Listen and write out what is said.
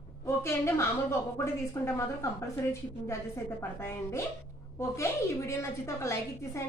Okay అండి, మామూలుగా ఒక్కొక్కటి తీసుకుంటే మాత్రం compulsory shipping charges అయితే పడతాయండి. ఓకే, ఈ వీడియో నచ్చితే ఒక లైక్ ఇచ్చేసేయండి.